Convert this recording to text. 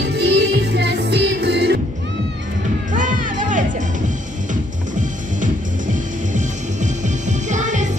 И красивый. Давайте.